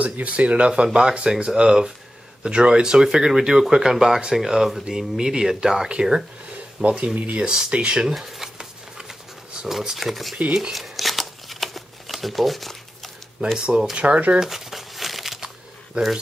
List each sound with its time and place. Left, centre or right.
0.0 s speech: right; by 5.9 s centre
5.9 s speech: right
7.2 s speech: right
7.4 s speech: right
8.1 s speech: centre
8.5 s a sound: centre
9.7 s speech: centre
10.7 s shuffling cards: centre
13.6 s speech: right
14.4 s crumpling: centre
15.4 s a sound: centre